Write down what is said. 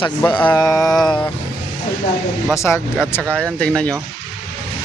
Basag at saka yan, tingnan nyo.